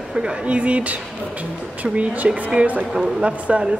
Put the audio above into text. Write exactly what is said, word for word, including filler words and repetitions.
Forgot. Easy to, to read Shakespeare's, like the left side is